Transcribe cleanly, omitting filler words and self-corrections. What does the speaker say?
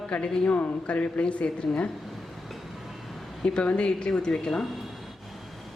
கடுகையும் கருவேப்பிலையும் சேர்த்துருங்க. இப்போ வந்து இட்லி ஊற்றி வைக்கலாம்.